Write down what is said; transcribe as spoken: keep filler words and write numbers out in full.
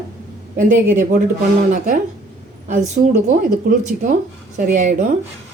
வெந்தயக்கீரையை போட்டுட்டு பண்ணோன்னாக்கா அது சூடுக்கும் இது குளிர்ச்சிக்கும் சரியாயிடும்.